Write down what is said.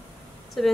这边。